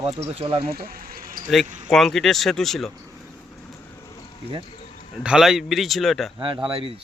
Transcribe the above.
আপাতত চলার মতো। এটা কংক্রিটের সেতু ছিল? ঠিক আছে। ঢালাই ব্রিজ ছিল এটা? হ্যাঁ, ঢালাই ব্রিজ।